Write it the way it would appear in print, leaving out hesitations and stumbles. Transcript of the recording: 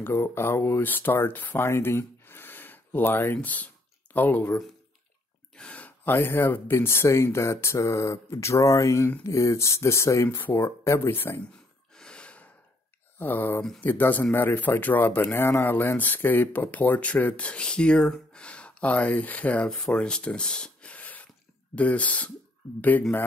I will start finding lines all over. I have been saying that drawing is the same for everything. It doesn't matter if I draw a banana, a landscape, a portrait. Here I have, for instance, this big